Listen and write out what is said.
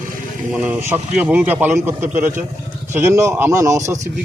মানে সক্রিয় ভূমিকা পালন করতে পেরেছে। সেজন্য আমরা নওশাদ সিদ্দিকী।